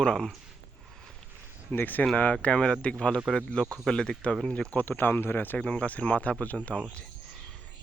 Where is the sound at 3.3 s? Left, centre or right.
Centre.